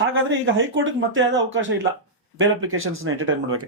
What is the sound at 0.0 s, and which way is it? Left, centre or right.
Speech, right.